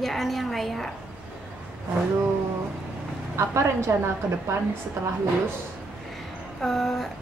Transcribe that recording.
Yang layak. Lalu, apa rencana ke depan setelah lulus?